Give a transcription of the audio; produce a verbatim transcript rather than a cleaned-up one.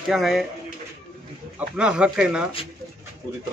क्या है, अपना हक है ना। पूरी।